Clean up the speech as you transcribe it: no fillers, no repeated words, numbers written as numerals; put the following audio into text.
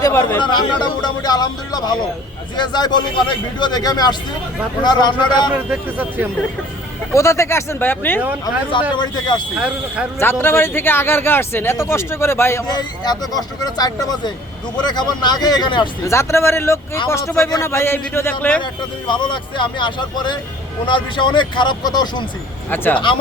পারবেন। ওনার রান্নাটা মোটামুটি আলহামদুলিল্লাহ ভালো। যে যাই বলুক, অনেক ভিডিও দেখে আমি আসছি। ওনার রান্নাটা দেখতে চাচ্ছি আমরা। কোথা থেকে আসছেন ভাই আপনি? আমি যাত্রাবাড়ি থেকে আসছি। যাত্রাবাড়ি থেকে আগারগাঁও আসছেন এত কষ্ট করে ভাই? এই এত কষ্ট করে 4টা বাজে দুপুরে খাবার না খেয়ে এখানে আসছি। যাত্রাবাড়ির লোক কি কষ্ট পাইবো না ভাই এই ভিডিও দেখলে? একটা জিনিস ভালো লাগছে, আমি আসার পরে ওনার বিষয়ে অনেক খারাপ কথাও শুনছি। আচ্ছা।